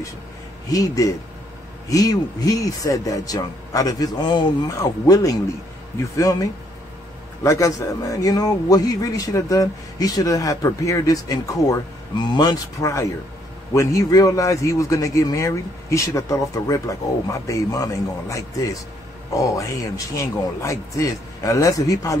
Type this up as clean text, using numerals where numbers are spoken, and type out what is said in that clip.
He did. He said that junk out of his own mouth willingly. You feel me? Like I said, man, you know what he really should have done? He should have had prepared this in court months prior. When he realized he was going to get married, he should have thought off the rip like, oh, my baby mama ain't going to like this. Oh, hey, and she ain't going to like this. Unless if he probably